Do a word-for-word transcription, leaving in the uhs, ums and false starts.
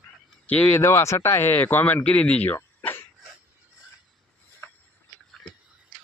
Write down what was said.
કેવી દવા છટાય હે કોમેન્ટ કરી દીજો.